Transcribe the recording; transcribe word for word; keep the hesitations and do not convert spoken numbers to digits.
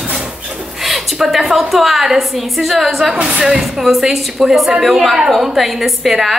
Tipo, até faltou ar, assim. Se já, já aconteceu isso com vocês, tipo, recebeu uma conta inesperada.